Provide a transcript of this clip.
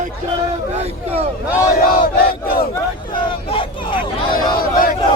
ಬೇಕು. ನ್ಯಾಯ ಬೇಕು.